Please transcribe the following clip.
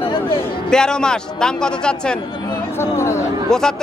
13 মাস। দাম কত চাচ্ছেন? 75।